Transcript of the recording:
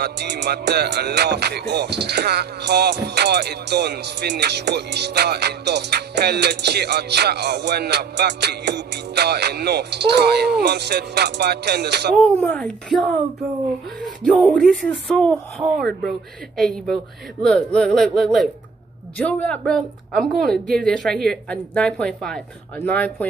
I do my dirt and laugh it off. Half-hearted dons, finish what you started off. Hella chitter chatter, when I back it, you be darting off. Cut it. Mum said back by 10 the Oh my god, bro. Yo, this is so hard, bro. Hey, bro. Look, look, look, look, look. Joe Rap, bro. I'm going to give this right here a 9.5. A 9.